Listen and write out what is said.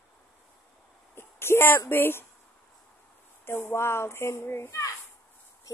It can't be the Wild Henry.